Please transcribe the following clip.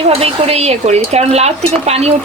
এভাবেই করে ইয়ে করি, কারণ লাউ থেকে পানি।